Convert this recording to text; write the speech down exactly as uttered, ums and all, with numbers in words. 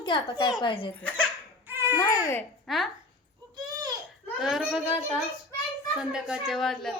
की आता काय पाहिजे ते नाही वे हा. तर बघा, आता संध्याकाळच्या वाजल्या.